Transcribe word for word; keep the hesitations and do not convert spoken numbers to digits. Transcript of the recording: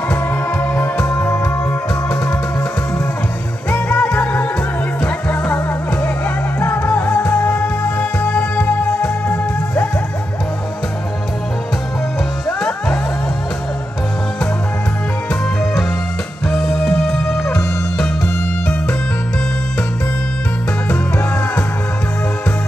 내가 너를 사랑했다고.